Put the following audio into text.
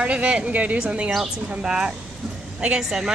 Part of it and go do something else and come back. Like I said, my